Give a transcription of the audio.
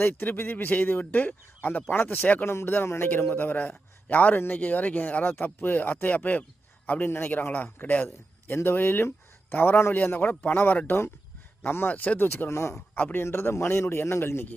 திருப்பி திருப்பி செய்து விட்டு அந்த பணத்தை சேர்க்கணும்னு தான் நம்ம நினைக்கிறோமே தவிர, யாரும் இன்றைக்கி வரைக்கும் யாராவது தப்பு அத்தை அப்பே அப்படின்னு நினைக்கிறாங்களா? கிடையாது. எந்த வழியிலும் தவறான வழியாக இருந்தால் கூட பணம் வரட்டும், நம்ம சேர்த்து வச்சுக்கிறணும் அப்படின்றத மனிதனுடைய எண்ணங்கள் இன்றைக்கி.